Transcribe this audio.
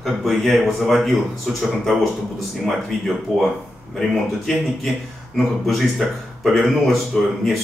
Как бы я его заводил с учетом того, что буду снимать видео по ремонту техники, но как бы жизнь так повернулась, что мне